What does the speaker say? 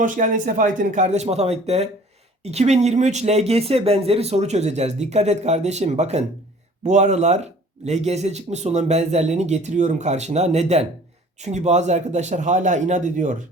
Hoş geldin Sefa Eğitim'in kardeş matematikte. 2023 LGS benzeri soru çözeceğiz. Dikkat et kardeşim, bakın. Bu aralar LGS çıkmış soruların benzerlerini getiriyorum karşına. Neden? Çünkü bazı arkadaşlar hala inat ediyor.